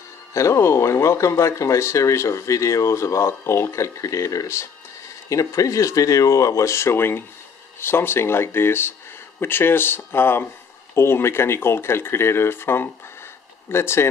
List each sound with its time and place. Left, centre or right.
0.3 s speech: left